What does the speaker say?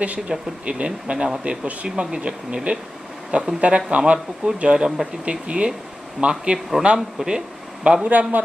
দেশে যখন এলেন, মানে আমাদের পশ্চিমবঙ্গে যখন এলেন, তখন তারা কামারপুকুর জয়রামবাটিতে গিয়ে মাকে প্রণাম করে বাবুরাম।